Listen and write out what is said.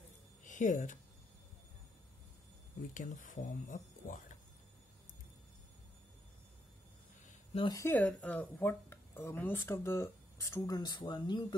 Here we can form a quad. Now here what most of the students who are new to